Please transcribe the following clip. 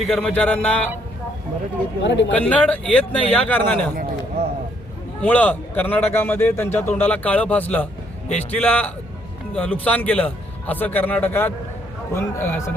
कर्मचाऱ्यांना कन्नड येत नाही या कारणाने मुळं कर्नाटकामध्ये त्यांच्या तोंडाला काळं फासलं, एसटीला नुकसान केलं. असं कर्नाटकात कोण.